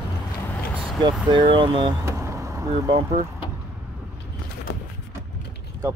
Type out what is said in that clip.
Scuff there on the rear bumper.